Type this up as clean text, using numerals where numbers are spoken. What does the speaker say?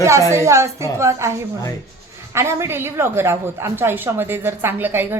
की असंही अस्तित्वात आहे म्हणून. आहे. आणि आम्ही डेली व्लॉगर आहोत. आमच्या आयुष्यामध्ये जर चांगलं काही घडलं.